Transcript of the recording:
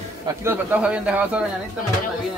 Aquí los patojos habían dejado solo a Ñanita, mejor me vine.